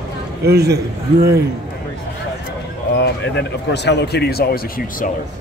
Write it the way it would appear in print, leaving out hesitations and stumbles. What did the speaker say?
This is great. And then, of course, Hello Kitty is always a huge seller.